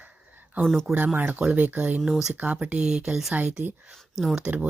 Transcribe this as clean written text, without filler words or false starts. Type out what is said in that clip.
ಅವನು ಕೂಡ ಮಾಡ್ಕೊಳ್ಬೇಕು. ಇನ್ನೂ ಸಿಕ್ಕಾಪಟ್ಟೆ ಕೆಲಸ ಐತಿ, ನೋಡ್ತಿರ್ಬೋದು.